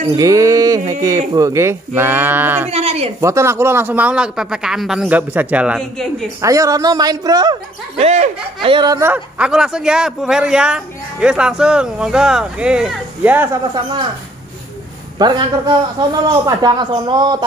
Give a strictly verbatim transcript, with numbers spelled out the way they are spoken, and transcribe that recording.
Nggih, niki, Bu, nggih. Nah. Mboten, aku langsung mau lah, P P K M tan nggak bisa jalan. Nggih, nggih, nggih. Ayo Rono main, Bro. Eh, ayo Rono. Aku langsung ya, Bu Fer ya. Yes, langsung, monggo. Oke. Ya, sama-sama. Bareng nganter ke sono lo, Padangan sono.